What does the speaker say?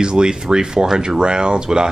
Easily 300-400 rounds without